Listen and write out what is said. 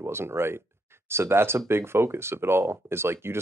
Wasn't right. So that's a big focus of it all, is like you just